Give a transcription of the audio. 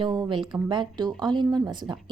Hello, welcome back to all in one Vasudha.